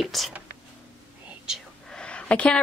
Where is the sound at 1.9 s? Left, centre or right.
Centre.